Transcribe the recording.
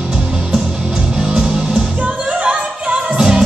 You're the right kind of.